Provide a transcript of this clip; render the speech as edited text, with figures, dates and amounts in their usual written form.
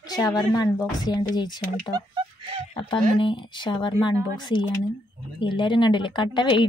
ഷവർമ unbox ചെയ്യേണ്ടത് ചേച്ചിയാണ് കേട്ടോ. അപ്പം അങ്ങനെ ഷവർമ അൺബോക്സ് ചെയ്യാണ്. എല്ലാവരും കണ്ടില്ലേ, കട്ട.